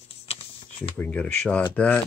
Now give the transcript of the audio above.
See if we can get a shot at that.